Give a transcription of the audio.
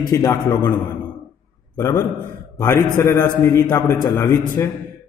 દાખલો ગણવાનો, બરાબર? ભારિત સરેરાશની રીત આપણે ચલાવી જ છે.